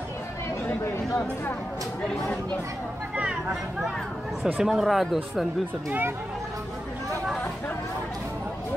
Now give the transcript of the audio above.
So si Mang Rados nandun sa dulo.